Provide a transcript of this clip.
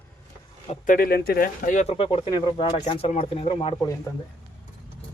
10 ಅಡಿ ಲೆಂತ್ ಇದೆ. 50 ರೂಪಾಯಿ ಕೊಡ್ತೀನಿ ಅಂದರು, ಬೇಡ, ಕ್ಯಾನ್ಸಲ್ ಮಾಡ್ತೀನಿ ಅಂದರು, ಮಾಡ್ಕೊಳ್ಳಿ ಅಂತಂದೆ.